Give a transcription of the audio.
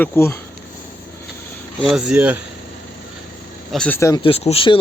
У нас є асистент тиску в шинах.